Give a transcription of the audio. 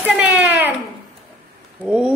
แมน โอ้